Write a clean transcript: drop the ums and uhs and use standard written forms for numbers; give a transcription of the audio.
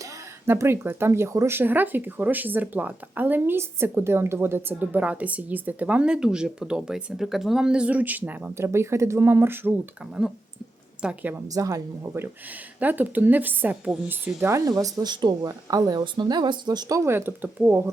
Наприклад, там є хороший графік і хороша зарплата, але місце, куди вам доводиться добиратися, їздити, вам не дуже подобається. Наприклад, воно вам незручне, вам треба їхати двома маршрутками. Ну, так я вам в загальному говорю. Да? Тобто не все повністю ідеально вас влаштовує, але основне вас влаштовує, тобто по